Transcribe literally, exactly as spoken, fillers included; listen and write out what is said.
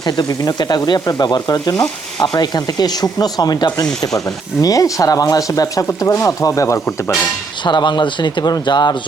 খাদ্য বিভিন্ন ক্যাটাগরি আপনার ব্যবহার করার জন্য আপনারা এখান থেকে শুকনো সয়াবিনটা আপনি নিতে পারবেন, নিয়ে সারা বাংলাদেশে ব্যবসা করতে পারবেন অথবা ব্যবহার করতে পারবেন, সারা বাংলাদেশে নিতে পারবেন। যার।